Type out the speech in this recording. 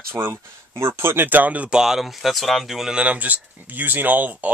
Worm. We're putting it down to the bottom. That's what I'm doing, and then I'm just using all